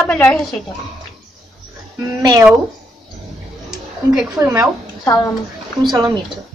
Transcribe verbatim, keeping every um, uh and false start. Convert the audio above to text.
A melhor receita. Mel. Com o que que foi o mel? Salame. Com salamito.